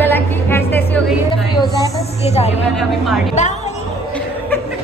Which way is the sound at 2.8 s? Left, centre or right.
Centre.